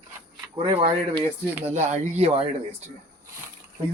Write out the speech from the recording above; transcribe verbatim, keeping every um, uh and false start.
കുറേ വാഴയുടെ വേസ്റ്റ്, നല്ല അഴുകിയ വാഴയുടെ വേസ്റ്റ്.